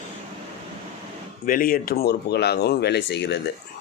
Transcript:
வெளியேற்றும் உறுப்புகளாகவும் வேலை செய்கிறது.